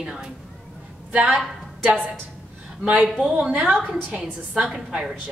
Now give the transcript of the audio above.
That does it. My bowl now contains a sunken pirate ship.